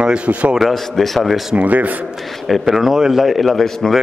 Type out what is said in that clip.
Una de sus obras, de esa desnudez, pero no la desnudez.